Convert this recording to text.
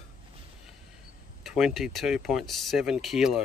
22.7 kilos.